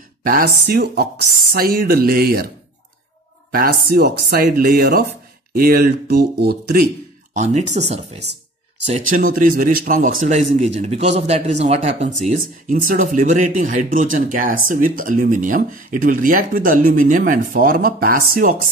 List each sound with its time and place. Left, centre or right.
0.2 s speech: right
3.5 s speech: right
7.3 s speech: right
8.2 s a sound: right
8.8 s speech: right